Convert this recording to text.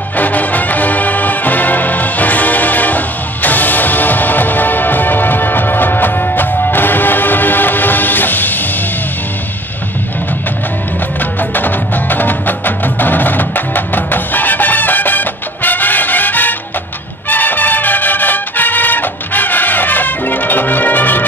(no speech)